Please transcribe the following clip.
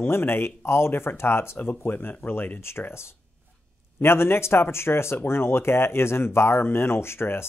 Eliminate all different types of equipment-related stress. Now, the next type of stress that we're going to look at is environmental stress.